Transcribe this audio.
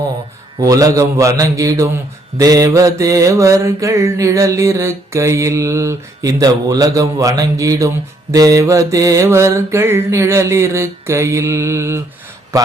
உலகம் வணங்கிடும் தேவ தேவர்கள் நிழலிருக்கையில், இந்த உலகம் வணங்கிடும் தேவ தேவர்கள் நிழலிருக்கையில்.